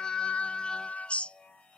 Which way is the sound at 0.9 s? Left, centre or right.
Left.